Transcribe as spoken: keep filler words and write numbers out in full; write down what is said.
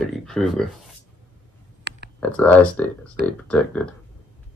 Freddy Krueger. That's how I stay, stay protected.